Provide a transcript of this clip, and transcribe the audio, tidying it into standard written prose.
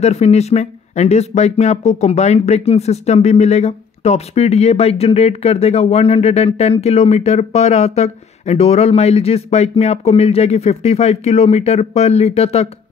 Finish में। And इस bike में आपको combined braking system भी मिलेगा। टॉप स्पीड ये बाइक जनरेट कर देगा 110 kilometre per hour तक। And overall mileage इस बाइक में आपको मिल जाएगी 55 किलोमीटर पर लीटर तक।